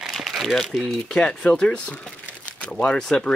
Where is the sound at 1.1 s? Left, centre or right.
Centre.